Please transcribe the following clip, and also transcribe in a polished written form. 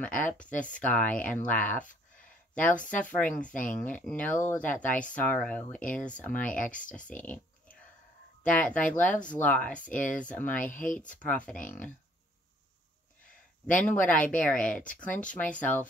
Up the sky and laugh. Thou suffering thing, know that thy sorrow is my ecstasy, that thy love's loss is my hate's profiting. Then would I bear it, clench myself.